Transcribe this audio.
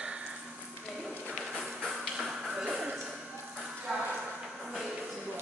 Ready? Wait. Drop. Wait.